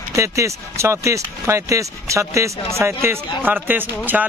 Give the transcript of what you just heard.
33 34 35 36 37 38 40।